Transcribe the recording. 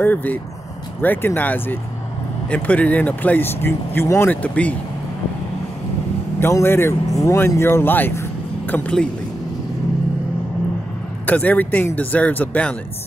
It, recognize it, and put it in a place you want it to be. Don't let it run your life completely, because everything deserves a balance.